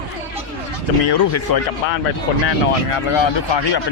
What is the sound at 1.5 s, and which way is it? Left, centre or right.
Speech, left.